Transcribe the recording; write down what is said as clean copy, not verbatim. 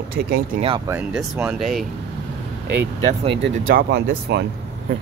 Take anything out, but in this one, they definitely did the job on this one.